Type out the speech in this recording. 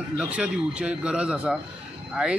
लक्ष दिवचें गरज आसा. आयज.